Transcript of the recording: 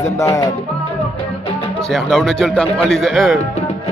Ndayane. Cheikh daw na jël tànku Alizé.